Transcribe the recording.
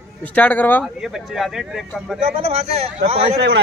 Start करवाओ। ये बच्चे जाते हैं ट्रैक कम बने।